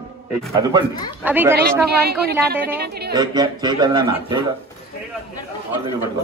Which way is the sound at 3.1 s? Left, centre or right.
Centre.